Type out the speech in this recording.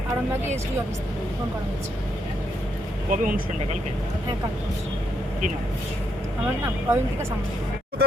আরামবাগে SD office থেকে phone করা হয়েছে। কবে অনুষ্ঠানটা? কালকে? হ্যাঁ, কালকে অনুষ্ঠান। কি নাম? আমার নাম অয়ন্তিকা সামন্ত।